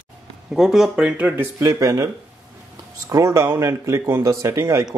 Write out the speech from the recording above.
Go to the printer display panel, scroll down and click on the setting icon.